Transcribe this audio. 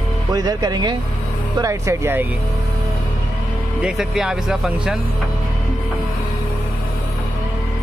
और इधर करेंगे तो राइट साइड जाएगी। देख सकते हैं आप इसका फंक्शन।